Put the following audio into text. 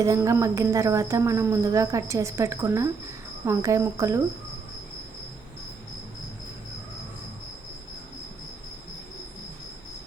విధంగా మగ్గిన తర్వాత మనం ముందుగా కట్ చేసి పెట్టుకున్న వంకాయ ముక్కలు.